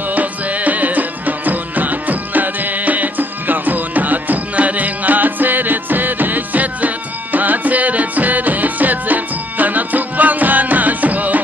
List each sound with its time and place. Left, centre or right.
0.1 s music: right